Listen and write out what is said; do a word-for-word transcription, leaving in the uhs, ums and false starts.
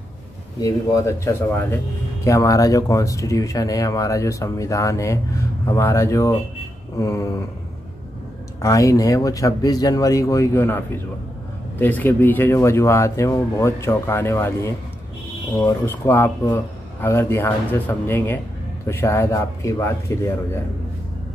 ये भी बहुत अच्छा सवाल है कि हमारा जो कॉन्स्टिट्यूशन है, हमारा जो संविधान है, हमारा जो आइन है, वो छब्बीस जनवरी को ही क्यों नाफिज हुआ। तो इसके पीछे जो वजूहात हैं वो बहुत चौंकाने वाली हैं और उसको आप अगर ध्यान से समझेंगे तो शायद आपकी बात क्लियर हो जाए।